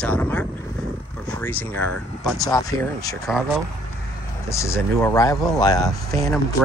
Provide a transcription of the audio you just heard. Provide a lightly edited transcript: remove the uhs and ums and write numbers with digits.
Automart. We're freezing our butts off here in Chicago. This is a new arrival, a Phantom.